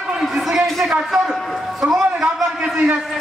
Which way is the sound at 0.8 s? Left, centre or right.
Centre.